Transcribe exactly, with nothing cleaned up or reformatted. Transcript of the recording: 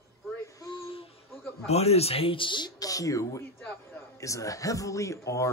But his H Q is a heavily armed.